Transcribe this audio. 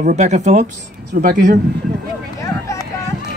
Rebecca Phillips. Is Rebecca here? Yeah, Rebecca.